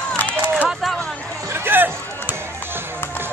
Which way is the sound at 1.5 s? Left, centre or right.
Right.